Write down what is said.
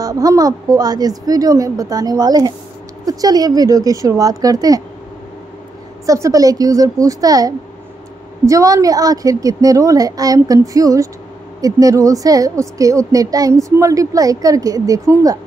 हम आपको आज इस वीडियो में बताने वाले हैं। तो चलिए वीडियो की शुरुआत करते हैं। सबसे पहले एक यूज़र पूछता है, जवान में आखिर कितने रोल है? I am confused. इतने रोल्स है उसके उतने टाइम्स मल्टीप्लाई करके देखूंगा।